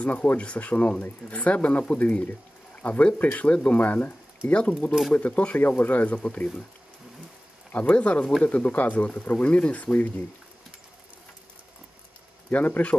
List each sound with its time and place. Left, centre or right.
0.0 s speech: left
7.8 s speech: left
12.4 s speech: left